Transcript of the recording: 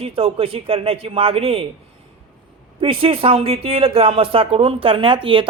चौकशी करण्याची मागणी पिशी सावंगीतील ग्रामस्थाकडून करण्यात येत.